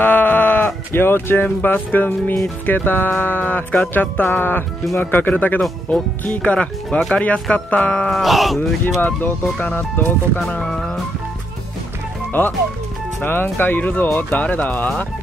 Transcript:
幼稚園バスくん見つけた。使っちゃった。うまく隠れたけど大きいから分かりやすかった。次はどこかな、どこかな。あ、なんかいるぞ。誰だ？